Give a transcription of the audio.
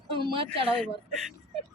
মাছ ছাড়াও এবার।